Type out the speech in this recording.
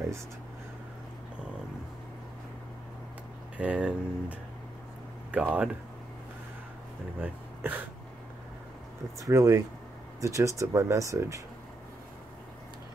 Christ, and God. Anyway, that's really the gist of my message.